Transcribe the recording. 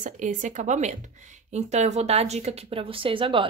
esse acabamento. Então, eu vou dar a dica aqui pra vocês agora.